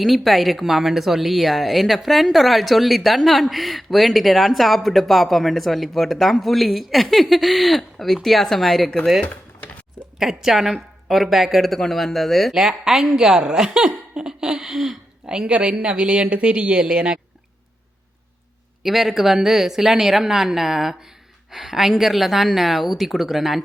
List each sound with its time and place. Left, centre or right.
0.0 s speech: centre
10.2 s speech: centre
15.3 s speech: right
18.8 s speech: centre